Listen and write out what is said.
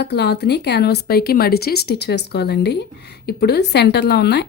క్లాత్ని క్యాన్వాస్ పైకి మడిచి స్టిచ్ వేసుకోవాలండి. ఇప్పుడు సెంటర్లో ఉన్న